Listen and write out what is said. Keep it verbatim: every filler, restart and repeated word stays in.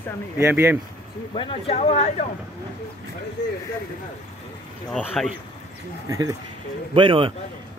Bien, bien. Sí, bueno, chao, Jairo. No, Jairo. Bueno.